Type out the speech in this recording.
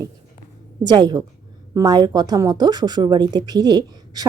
যাই হোক, মায়ের কথা মতো শ্বশুরবাড়িতে ফিরে।